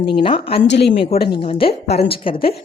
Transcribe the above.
இருந்தீங்கன்னா 5லையுமே கூட நீங்கள் வந்து வரைஞ்சிக்கிறது.